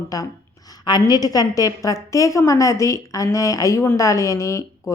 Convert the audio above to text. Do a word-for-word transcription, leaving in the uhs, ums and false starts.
ఉంటాం. అన్నిటికంటే ప్రత్యేకమైనది అనే అయి ఉండాలి అని.